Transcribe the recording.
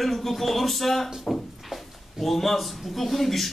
Hukuku olursa olmaz. Hukukun güçlü.